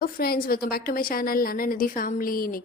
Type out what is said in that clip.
Friends, welcome back to my channel Annanadhi family. இன்னைக்கு